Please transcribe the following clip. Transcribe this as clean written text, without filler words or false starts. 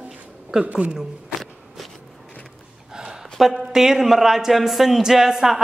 Ke gunung. Petir merajam senja saat.